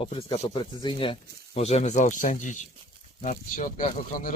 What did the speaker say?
Opryska to precyzyjnie, możemy zaoszczędzić na środkach ochrony.